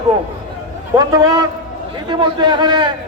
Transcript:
বন্ধুগণ, ইতিমধ্যে এখানে।